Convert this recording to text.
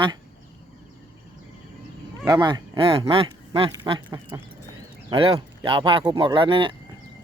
แล้วมาเออมามามามา มาเร็วจะเอาผ้าคลุมออกแล้วนะเนี่ย